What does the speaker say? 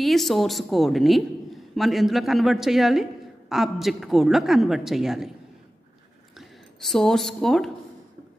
ఈ సోర్స్ కోడ్ని మనం ఎందులో కన్వర్ట్ చేయాలి? ఆబ్జెక్ట్ కోడ్లో కన్వర్ట్ చేయాలి. Source code.